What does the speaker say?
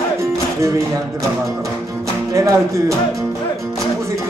Hyvin jäntevä vartalo. Eläytyy. Musiikki.